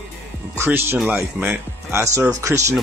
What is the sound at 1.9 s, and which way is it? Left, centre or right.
Speech, right.